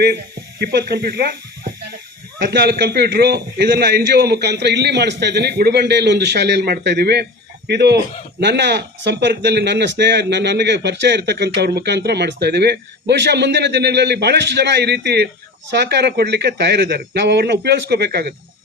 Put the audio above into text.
20 ಕಂಪ್ಯೂಟ್ರಾ, 14 computer. ಇದನ್ನು NGO ಮುಖಾಂತರ ಇಲ್ಲಿ ಮಾಡಿಸ್ತಾ ಇದ್ದೀನಿ. ಗುಡುಬಂಡೆಯಲ್ಲಿ ಒಂದು ಶಾಲೆಯಲ್ಲಿ ಮಾಡ್ತಾ ಇದ್ದೀವಿ. ಇದು ನನ್ನ ಸಂಪರ್ಕದಲ್ಲಿ, ನನ್ನ ಸ್ನೇಹ, ನನಗೆ ಪರಿಚಯ ಇರ್ತಕ್ಕಂಥವ್ರ ಮುಖಾಂತರ ಮಾಡಿಸ್ತಾ ಇದ್ದೀವಿ. ಬಹುಶಃ ಮುಂದಿನ ದಿನಗಳಲ್ಲಿ ಬಹಳಷ್ಟು ಜನ ಈ ರೀತಿ ಸಹಕಾರ ಕೊಡಲಿಕ್ಕೆ ತಯಾರಿದ್ದಾರೆ. ನಾವು ಅವ್ರನ್ನ ಉಪಯೋಗಿಸ್ಕೋಬೇಕಾಗುತ್ತೆ.